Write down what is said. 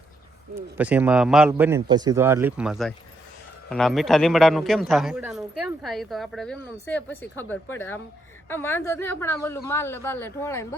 પછી એમાં માલ બનીને પછી તો આ લીપમાં જાય. અને આ મીઠા લીમડાનું કેમ થાય? લીમડાનું કેમ થાય એ તો આપણે એમનેમ છે પછી ખબર પડે. આમ આમ વાંધો નહીં, પણ આમ ઓલું માલ ને બાલ ને ઢોળાય.